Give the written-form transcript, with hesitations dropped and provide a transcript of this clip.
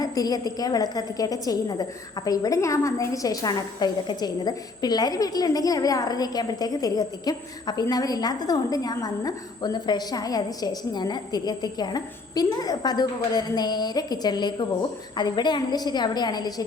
തിരി കത്തിക്കുക, വിളക്ക് കത്തിക്കുകയൊക്കെ ചെയ്യുന്നത്. അപ്പോൾ ഇവിടെ ഞാൻ വന്നതിന് ശേഷമാണ് കേട്ടോ ഇതൊക്കെ ചെയ്യുന്നത്. പിള്ളേർ വീട്ടിലുണ്ടെങ്കിൽ അവർ 6:30 ആകുമ്പോഴത്തേക്ക് തിരി കത്തിക്കും. അപ്പോൾ ഇന്ന് അവരില്ലാത്തത് കൊണ്ട് ഞാൻ വന്ന് ഒന്ന് ഫ്രഷായി അതിന് ശേഷം ഞാൻ തിരി കത്തിക്കുകയാണ്. പിന്നെ പതിവ് പോലെ തന്നെ നേരെ കിച്ചണിലേക്ക് പോകും. അതിവിടെയാണെങ്കിലും ശരി അവിടെയാണെങ്കിലും ശരി.